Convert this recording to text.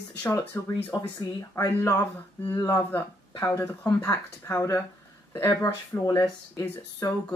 Charlotte Tilbury's, obviously, I love, love that powder. The compact powder, the Airbrush Flawless is so good.